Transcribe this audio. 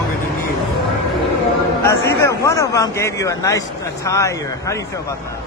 Than me. As even one of them gave you a nice attire. How do you feel about that?